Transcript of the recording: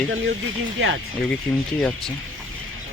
योग्य किमती आज. योग्य किमती आजची.